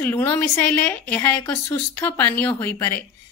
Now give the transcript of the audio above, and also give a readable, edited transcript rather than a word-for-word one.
ଲୁଣ ମିଶାଇଲେ ଏହା ଏକ ସୁସ୍ଥ ପାନୀୟ ହୋଇପାରେ।